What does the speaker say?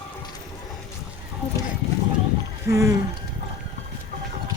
হুম।